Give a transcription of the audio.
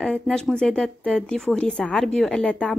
تنجموا زاده تضيفوا هريسه عربي والا تعملوا.